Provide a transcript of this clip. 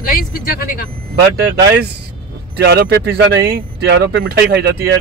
Guys pizza खाने का। But guys त्योहारों पे पिज्जा नहीं, त्योहारों पे मिठाई खाई जाती है।